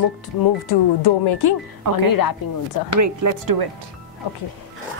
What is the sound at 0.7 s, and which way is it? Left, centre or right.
Speech, left.